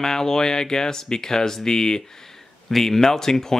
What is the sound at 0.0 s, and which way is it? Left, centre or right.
Speech, centre.